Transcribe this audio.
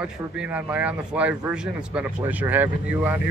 Much for being on my on-the-fly version. It's been a pleasure having you on here.